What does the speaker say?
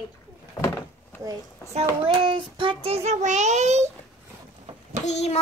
Great. So let's put this away.